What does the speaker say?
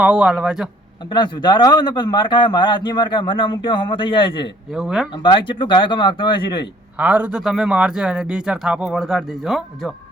આવું હાલવા જો. અને પેલા સુધારો હોય ને પછી માર ખાય, મારા હાથની માર ખાય, મને અમુક ટાઈમ હમો થઈ જાય છે. એવું એમ? આમ બાઈક કેટલું ગાય ગમ આગતો હોય છે રહી. સારું, તો તમે મારજો એને, બે ચાર થાપો વળગાડ દેજો હો, જો.